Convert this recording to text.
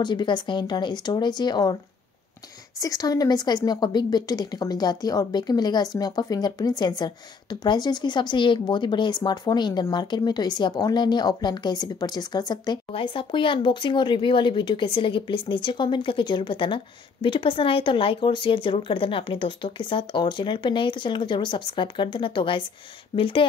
GB का इसका internal storage है और 6000 mAh का इसमें आपको बिग बैटरी देखने को मिल जाती है और बैक में मिलेगा इसमें आपका फिंगरप्रिंट सेंसर। तो प्राइस रेंज के हिसाब से ये एक बहुत ही बढ़िया स्मार्टफोन है इंडियन मार्केट में, तो इसे आप ऑनलाइन या ऑफलाइन कहीं से भी परचेस कर सकते हैं। तो गाइस आपको ये अनबॉक्सिंग और रिव्यू वाली वीडियो कैसी लगी प्लीज़ नीचे कमेंट करके जरूर बताना। वीडियो पसंद आए तो लाइक और शेयर जरूर कर देना अपने दोस्तों के साथ, और चैनल पर नए तो चैनल को जरूर सब्सक्राइब कर देना। तो गाइस मिलते हैं।